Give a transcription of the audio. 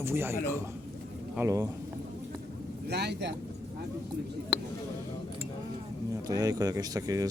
Jajko. Halo. Nie, to jajko jakieś takie jest.